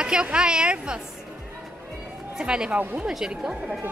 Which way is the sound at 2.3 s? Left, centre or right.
Centre.